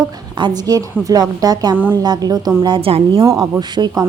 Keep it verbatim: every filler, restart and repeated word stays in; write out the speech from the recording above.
আজকের ভ্লগটা কেমন লাগলো তোমরা জানিও অবশ্যই।